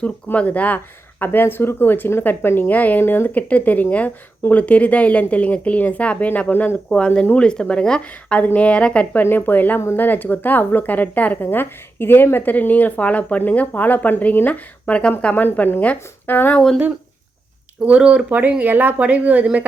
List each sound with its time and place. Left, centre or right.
0.3 s speech: left
1.2 s speech: left
6.9 s speech: centre
9.2 s speech: left
11.4 s speech: left
15.4 s speech: left
15.8 s speech: left
16.3 s speech: left
17.8 s speech: right
18.3 s speech: right